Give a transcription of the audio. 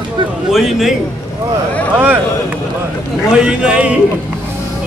موئی نہیں، موئی نہیں۔